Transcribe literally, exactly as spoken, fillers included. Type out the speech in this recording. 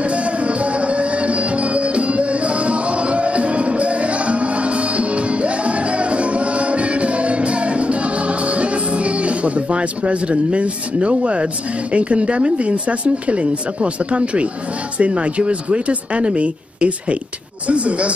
But the vice president minced no words in condemning the incessant killings across the country, saying Nigeria's greatest enemy is hate. Since